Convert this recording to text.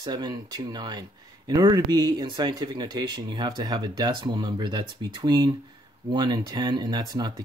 729. In order to be in scientific notation, you have to have a decimal number that's between 1 and 10, and that's not the